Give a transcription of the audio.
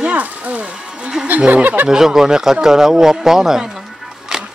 Nws zoo nkaus nws qhov kaw no ua pob na.